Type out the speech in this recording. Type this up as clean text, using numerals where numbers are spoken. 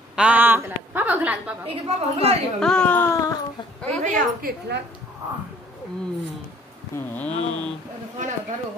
हाँ। पापा को खिला दो, पापा को। एक पापा को खिला दो। हाँ। भैया, केक खिला। खाना धरो।